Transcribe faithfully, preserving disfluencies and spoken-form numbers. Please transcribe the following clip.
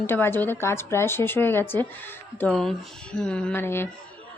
তিনটে বাজে, ওদের কাজ প্রায় শেষ হয়ে গেছে। তো মানে।